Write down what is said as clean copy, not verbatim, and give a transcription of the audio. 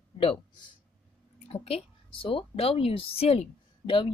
Dove. Okay, so dove usually.